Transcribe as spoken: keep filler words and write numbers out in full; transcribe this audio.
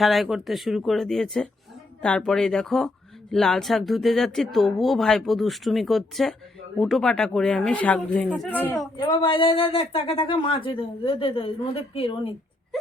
সারাই করতে শুরু করে দিয়েছে। তারপরে দেখো লাল শাক ধুতে যাচ্ছি, তবুও ভাইপো দুষ্টুমি করছে, উটো পাটা করে আমি শাক ধুয়ে নিচ্ছি। এবার বাইরে দেখ, তাকে তাকে মাছ এর মধ্যে কেরোনি।